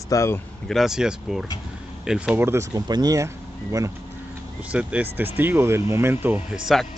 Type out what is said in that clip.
Estado. Gracias por el favor de su compañía. Y bueno, usted es testigo del momento exacto.